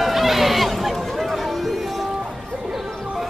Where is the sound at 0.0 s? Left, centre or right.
Centre.